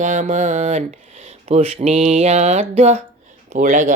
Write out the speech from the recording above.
കാമാൻ പുഷ്ണീയാദ്വ.